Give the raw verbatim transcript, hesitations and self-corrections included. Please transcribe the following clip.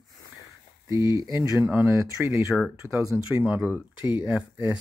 The engine on a three litre two thousand three model T F S.